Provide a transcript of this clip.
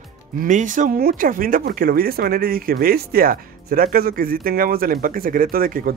Me hizo mucha finta porque lo vi de esta manera y dije, bestia, ¿será acaso que sí tengamos el empaque secreto de que